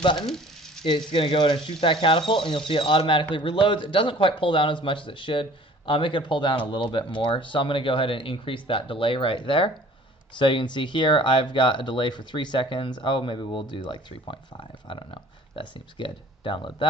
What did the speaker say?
Button. It's going to go ahead and shoot that catapult, and you'll see it automatically reloads. It doesn't quite pull down as much as it should. It could pull down a little bit more. So I'm going to go ahead and increase that delay right there. So you can see here, I've got a delay for 3 seconds. Oh, maybe we'll do like 3.5. I don't know. That seems good. Download that.